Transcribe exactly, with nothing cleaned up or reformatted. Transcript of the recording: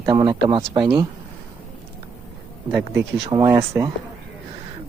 তেমন একটা মাছ পাইনি। দেখ দেখি সময় আছে।